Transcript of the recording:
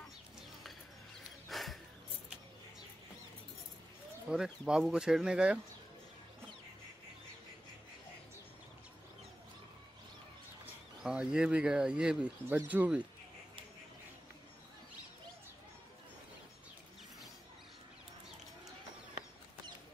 अरे बाबू को छेड़ने गया। हाँ ये भी गया, ये भी, बज्जू भी।